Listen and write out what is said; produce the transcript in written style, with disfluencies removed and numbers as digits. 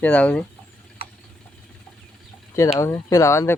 કે આવું છે? કે આવું છે? કે લાવવાનું છે?